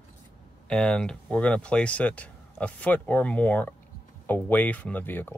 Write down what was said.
And we're going to place it a foot or more away from the vehicle.